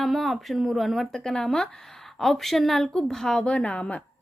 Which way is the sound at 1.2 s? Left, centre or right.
Centre.